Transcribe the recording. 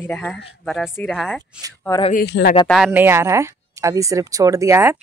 रहा है, बरस ही रहा है और अभी लगातार नहीं आ रहा है, अभी सिर्फ छोड़ दिया है।